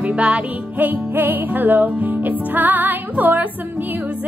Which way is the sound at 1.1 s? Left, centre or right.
Right.